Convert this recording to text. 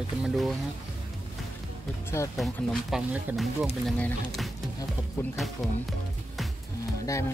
จะมาดูฮะ รสชาติของขนมปังและขนมด้วงเป็นยังไงนะครับครับขอบคุณครับผม ได้มา